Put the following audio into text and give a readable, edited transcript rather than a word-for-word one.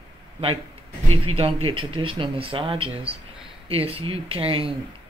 Like, if you don't get traditional massages, if you came